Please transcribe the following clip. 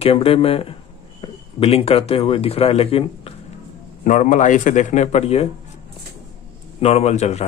कैमरे में ब्लिंक करते हुए दिख रहा है, लेकिन नॉर्मल आई से देखने पर ये नॉर्मल चल रहा है।